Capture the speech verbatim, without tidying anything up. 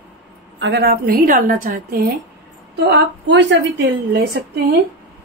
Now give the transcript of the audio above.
अगर आप नहीं डालना चाहते हैं तो आप कोई सा भी तेल ले सकते हैं।